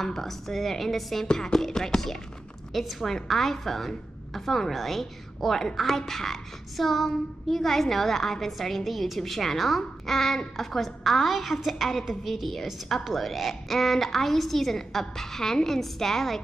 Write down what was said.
So they're in the same package right here. It's for an iPhone, a phone really, or an iPad. So you guys know that I've been starting the YouTube channel, and of course I have to edit the videos to upload it. And I used to use a pen instead, like